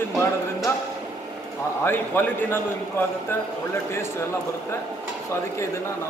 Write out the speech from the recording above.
ಮಾಡೋದ್ರಿಂದ oil ಕ್ವಾಲಿಟಿನಲ್ಲೂ improve ಆಗುತ್ತೆ, ಒಳ್ಳೆ ಟೇಸ್ಟ್ ಎಲ್ಲ ಬರುತ್ತೆ. ಸೊ ಅದಕ್ಕೆ ಇದನ್ನು ನಾವು.